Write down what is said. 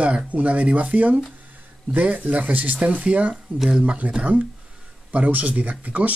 Una derivación de la resistencia del magnetrón para usos didácticos.